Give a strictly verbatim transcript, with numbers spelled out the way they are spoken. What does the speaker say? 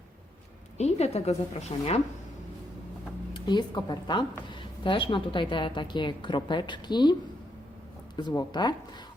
I do tego zaproszenia jest koperta. Też ma tutaj te takie kropeczki złote.